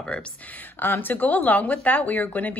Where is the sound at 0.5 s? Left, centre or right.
Left.